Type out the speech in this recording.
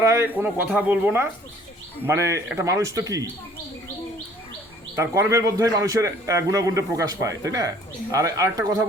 কোনো কথা বলবো না, মানে একটা মানুষ তো কি তার কর্মের মধ্যেই মানুষের গুণাগুণটা প্রকাশ পায়, তাই না? আর আরেকটা কথা।